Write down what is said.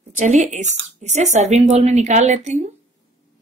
चलिए इसे serving bowl में निकाल लेती हूँ।